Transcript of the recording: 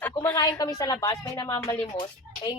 Pag kumakain kami sa labas, may namamalimos. May